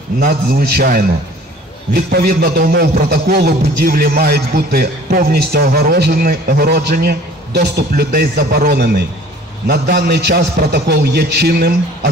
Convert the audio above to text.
Надзвичайно. Відповідно до умов протоколу, будівлі мають бути повністю огороджені, доступ людей заборонений. На даний час протокол є чинним, а